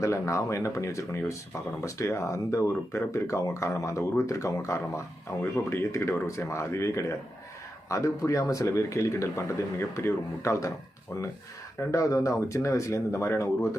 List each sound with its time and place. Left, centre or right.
0.0 s speech: left
5.4 s speech: left
11.8 s speech: left